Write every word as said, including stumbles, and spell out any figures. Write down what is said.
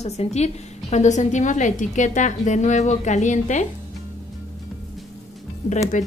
A sentir. Cuando sentimos la etiqueta de nuevo caliente, repetimos.